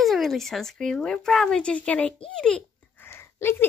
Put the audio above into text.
Isn't really sunscreen. We're probably just gonna eat it. Look.